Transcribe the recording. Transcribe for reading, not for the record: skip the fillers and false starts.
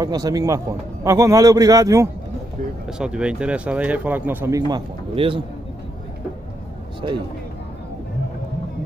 Com nosso amigo Marconi. Marconi, valeu, obrigado, viu? O pessoal tiver interessado aí, vai falar com nosso amigo Marconi, beleza? Isso aí.